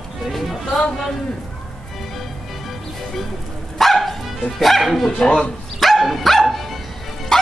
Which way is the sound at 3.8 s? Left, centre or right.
Centre.